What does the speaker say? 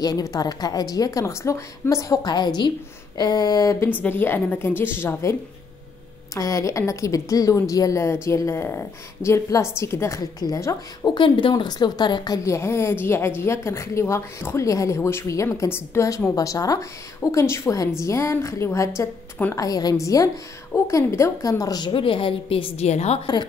يعني بطريقة عادية كنغسلو مسحوق عادي. بالنسبة لي أنا ما كنديرش جافيل لأن كيبدل اللون ديال البلاستيك داخل الثلاجة. وكنبداو نغسلوه بطريقة اللي عادية عادية، كنخليوها تدخل ليها الهواء شوية، ما كنسدوهاش مباشرة، وكنشفوها مزيان، نخليوها حتى تكون aérée مزيان، وكنبداو كنرجعوا ليها les pièces ديالها.